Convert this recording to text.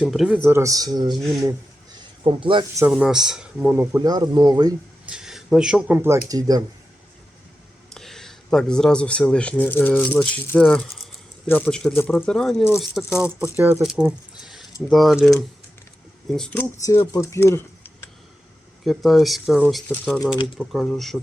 Всім привіт! Зараз зніму комплект. Це в нас монокуляр новий. Значить, що в комплекті йде? Так, зразу все лишнє. Значить, йде тряпочка для протирання, ось така в пакетику. Далі інструкція, папір китайська, ось така, навіть покажу, що.